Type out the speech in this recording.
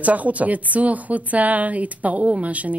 יצא החוצה. יצאו החוצה, התפרעו, מה שנקרא.